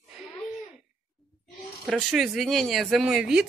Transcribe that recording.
Прошу извинения за мой вид.